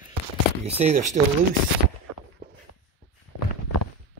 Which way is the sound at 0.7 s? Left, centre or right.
Right.